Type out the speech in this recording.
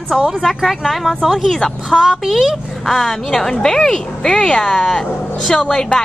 Old, is that correct? 9 months old. He's a poppy, you know, and very, very chill, laid back.